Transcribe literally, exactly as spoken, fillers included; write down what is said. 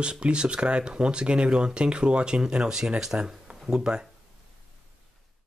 Please subscribe. Once again everyone, thank you for watching, and I'll see you next time. Goodbye.